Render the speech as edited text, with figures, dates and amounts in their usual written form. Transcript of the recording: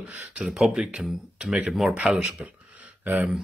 to the public and to make it more palatable.